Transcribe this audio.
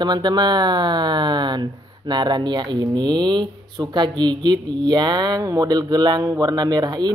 Teman-teman. Nah, Rania ini suka gigit yang model gelang warna merah ini.